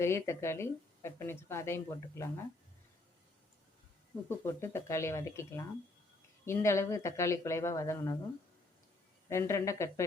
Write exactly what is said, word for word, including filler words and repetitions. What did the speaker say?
பெரிய தக்காளி கட் பண்ணி வச்சுருக்கோம், அதையும் போட்டுக்கலாங்க. உப்பு போட்டு தக்காளியை வதக்கிக்கலாம். இந்த அளவு தக்காளி குழைவாக வதங்கினதும் ரெண்டு ரெண்டாக கட் பண்ணி.